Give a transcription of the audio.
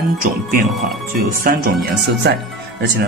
种变化，就有三种颜色在，而且呢。